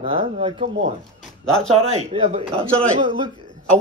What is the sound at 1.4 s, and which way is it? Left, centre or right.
Speech, centre.